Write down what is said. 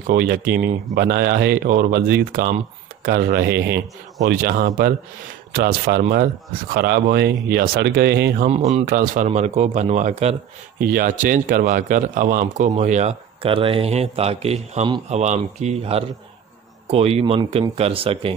को यकीनी बनाया है और मज़ीद काम कर रहे हैं। और जहाँ पर ट्रांसफार्मर ख़राब हुए या सड़ गए हैं, हम उन ट्रांसफार्मर को बनवा कर या चेंज करवा कर आवाम को मुहैया कर रहे हैं ताकि हम आवाम की हर कोई मुमकिन कर सकें।